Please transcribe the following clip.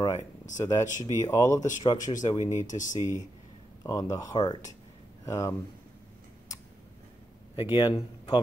All right, so that should be all of the structures that we need to see on the heart. Again,